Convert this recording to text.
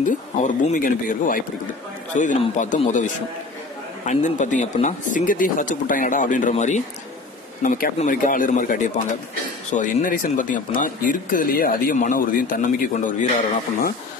வந்து அவர் பூமிக்கு அனுப்பிக்கிறதுக்கு வாய்ப்பு இருக்குது. ஸோ இது நம்ம பார்த்த மொதல் விஷயம். அண்ட் then பார்த்தீங்க அப்படின்னா சிங்கத்தையும் சாச்சு போட்டாங்கடா அப்படின்ற மாதிரி நம்ம கேப்டன் அமெரிக்கா அழுகிற மாதிரி காட்டியிருப்பாங்க. ஸோ அது என்ன ரீசன் பார்த்தீங்க அப்படின்னா இருக்கிறதுலேயே அதிக மன உறுதியும் தன்னம்பிக்கை கொண்ட ஒரு வீரர் அப்படின்னா.